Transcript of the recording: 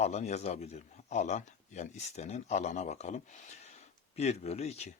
Alan yazabilirim. Alan, yani istenen alana bakalım. 1 bölü 2.